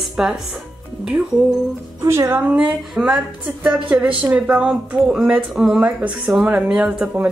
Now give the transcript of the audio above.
Espace bureau. Du coup j'ai ramené ma petite table qu'il y avait chez mes parents pour mettre mon Mac parce que c'est vraiment la meilleure table pour mettre.